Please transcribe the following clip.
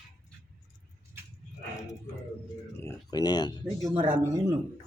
Ayan, okay na yan. Medyo marami yun, no?